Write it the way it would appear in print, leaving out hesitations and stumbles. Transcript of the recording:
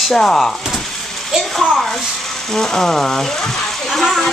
Shop? In the cars. Uh-uh.